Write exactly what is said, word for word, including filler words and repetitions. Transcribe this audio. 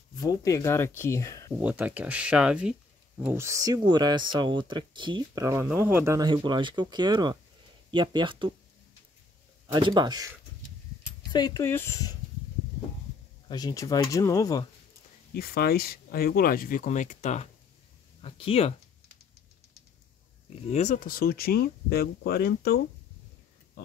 Vou pegar aqui, vou botar aqui a chave, vou segurar essa outra aqui para ela não rodar na regulagem que eu quero, ó, e aperto a de baixo. Feito isso, a gente vai de novo, ó, e faz a regulagem. Vê como é que tá aqui, ó. Beleza, tá soltinho. Pego o quarentão.